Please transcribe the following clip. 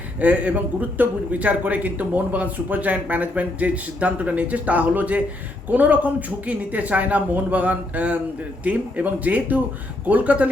এবং গুরুত্ব বিচার করে কিন্তু মোহনবাগান super giant management যে সিদ্ধান্তটা নিয়েছে তা হলো যে কোনো রকম ঝুঁকি নিতে চায় না মোহনবাগান টিম। এবং যেহেতু কলকাতা